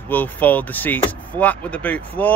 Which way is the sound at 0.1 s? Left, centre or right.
Centre.